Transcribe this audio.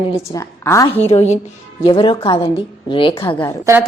నిలిచిన ఆ హీరోయిన్ ఎవరో కాదండి, రేఖా గారు. తన